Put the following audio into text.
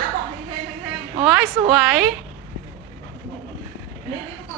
โอ้ยสวย